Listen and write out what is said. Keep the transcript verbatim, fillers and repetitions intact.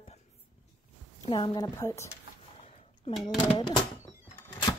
Now I'm gonna put my lid.